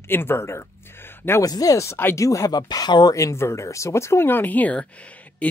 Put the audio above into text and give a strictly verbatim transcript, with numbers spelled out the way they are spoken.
inverter. Now with this, I do have a power inverter. So what's going on here